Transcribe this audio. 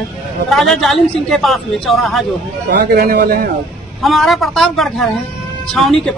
राजा जालिम सिंह के पास में चौराहा जो है। कहाँ के रहने वाले हैं आप? हमारा प्रतापगढ़ घर है, छावनी के।